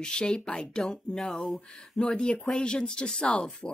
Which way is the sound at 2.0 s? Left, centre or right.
Left.